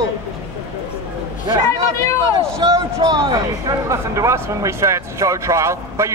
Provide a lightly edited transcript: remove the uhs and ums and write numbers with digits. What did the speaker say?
Shame on you! Show trial! And you shouldn't listen to us when we say it's a show trial, but you